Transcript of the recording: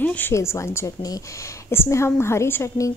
हैं शेज़वान चटनी। इसमें हम हरी चटनी।